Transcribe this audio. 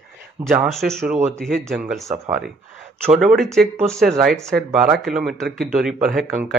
जहां से शुरू होती है जंगल safari. Chhodwadi check post से right side 12 kilometre की दूरी पर है कंकाई।